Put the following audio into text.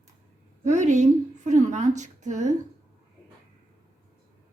Böreğim fırından çıktı.